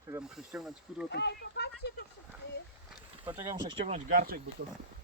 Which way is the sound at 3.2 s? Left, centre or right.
Centre.